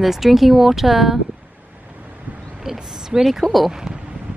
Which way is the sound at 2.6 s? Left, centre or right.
Centre.